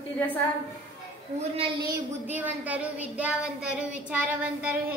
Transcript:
ಇದೆ ಸರ್. ಊರಿನಲ್ಲಿ ಬುದ್ಧಿವಂತರು, ವಿದ್ಯಾವಂತರು, ವಿಚಾರವಂತರು.